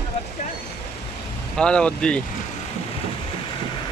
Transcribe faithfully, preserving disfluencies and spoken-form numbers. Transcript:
هذا ودي.